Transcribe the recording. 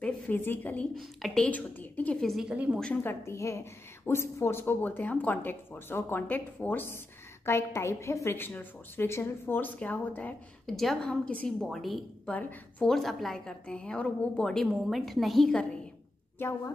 पे physically attach होती है, ठीक है, फिजिकली मोशन करती है, उस फोर्स को बोलते हैं हम कॉन्टैक्ट फोर्स। और कॉन्टैक्ट फोर्स का एक टाइप है frictional force. Frictional force क्या होता है? जब हम किसी बॉडी पर फोर्स अप्लाई करते हैं और वो बॉडी मूवमेंट नहीं कर रही है, क्या हुआ?